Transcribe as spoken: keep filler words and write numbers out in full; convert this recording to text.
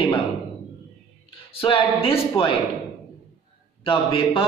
Minimum. So at this point, the vapor